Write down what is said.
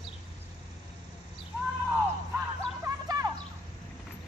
Tunnel, tunnel, tunnel, tunnel, tunnel.